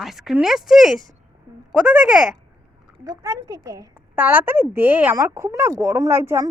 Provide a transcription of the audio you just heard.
Ice cream নিয়ে এসছিস? কোথা থেকে? দোকান থেকে। তাড়াতাড়ি দে, আমার খুব না গরম লাগছে, আমি।